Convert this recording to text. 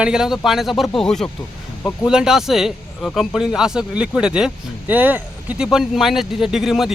गेल्यानंतर पाण्याचा बर्फ होऊ शकतो. पण कूलंट असं आहे, कंपनी असं लिक्विड आहे ते, ते किती पण मायनस डिग्रीमध्ये.